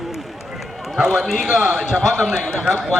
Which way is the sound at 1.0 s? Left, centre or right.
Centre.